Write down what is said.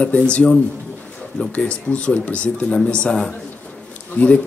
Atención lo que expuso el presidente de la mesa directiva.